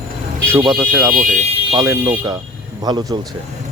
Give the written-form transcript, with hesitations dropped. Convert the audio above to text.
সুবাতাসের আবহে পালের নৌকা ভালো চলছে।